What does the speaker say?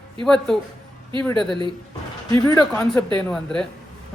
ಇವತ್ತು ಈ ವಿಡಿಯೋದಲ್ಲಿ, ಈ ವಿಡಿಯೋ ಕಾನ್ಸೆಪ್ಟ್ ಏನು ಅಂದರೆ,